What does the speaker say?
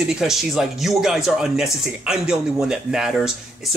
Because she's like, you guys are unnecessary. I'm the only one that matters.